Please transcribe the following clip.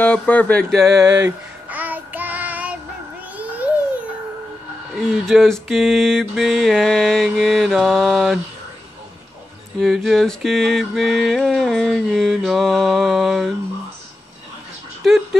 A perfect day. I got you. You just keep me hanging on. You just keep me hanging on. Do, do.